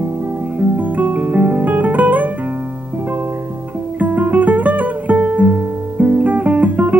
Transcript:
(no speech)